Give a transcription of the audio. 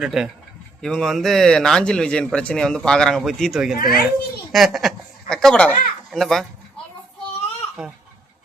விட்டுட்டு இவங்க வந்து நாஞ்சில் விஜயன் பிரச்சனையை வந்து பார்க்குறாங்க, போய் தீர்த்து வைக்கிறதுக்காக. வெக்கப்படாத. என்னப்பா?